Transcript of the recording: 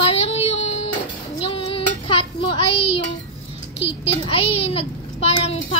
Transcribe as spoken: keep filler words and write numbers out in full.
Parang yung yung cat mo ay yung kitten ay nag parang.